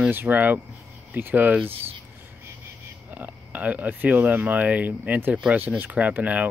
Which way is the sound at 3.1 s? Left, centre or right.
Centre.